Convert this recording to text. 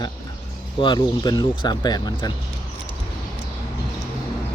เพราะว่าลูกมันเป็นลูก38เหมือนกัน